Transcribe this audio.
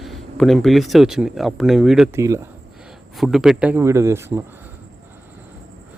ఇప్పుడు నేను పిలిస్తే వచ్చింది, అప్పుడు నేను వీడియో తీయలే, ఫుడ్ పెట్టాక వీడియో తీస్తున్నా.